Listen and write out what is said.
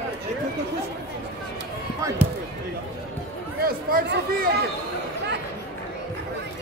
Yes, find Sophia again.